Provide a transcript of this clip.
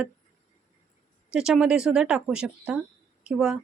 त्याच्यामध्ये सुद्धा टाकू शकता किंवा.